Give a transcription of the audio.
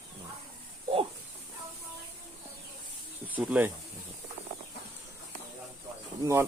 โอ้ สุดๆ เลย งอน